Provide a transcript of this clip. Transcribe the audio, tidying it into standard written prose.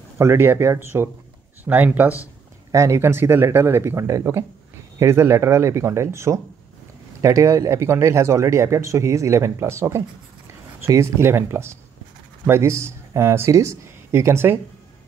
Already appeared, so 9 plus, and you can see the lateral epicondyle. Okay, here is the lateral epicondyle. So lateral epicondyle has already appeared, so he is 11 plus. Okay, so he is 11 plus. By this series you can say